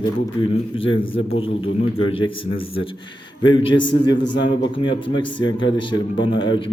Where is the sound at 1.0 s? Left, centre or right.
Left.